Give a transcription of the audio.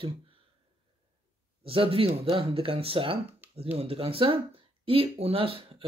Задвинул, да, до конца, задвинул до конца, и у нас